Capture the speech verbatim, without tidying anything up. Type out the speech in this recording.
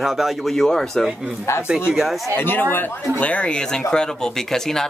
How valuable you are, so Absolutely. Thank you guys. And you know what? Larry is incredible because he not